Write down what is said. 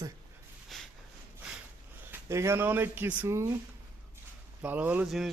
এখানে অনেক কিছু ভালো ভালো জিনিস।